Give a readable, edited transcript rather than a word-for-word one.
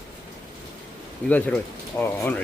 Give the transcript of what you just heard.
이것으로 오늘.